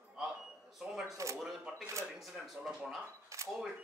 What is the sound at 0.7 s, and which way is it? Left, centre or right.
Camera, centre.